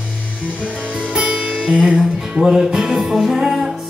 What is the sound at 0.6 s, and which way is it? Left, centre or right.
Music, right.